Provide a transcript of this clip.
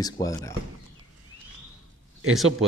Cuadrado. Eso.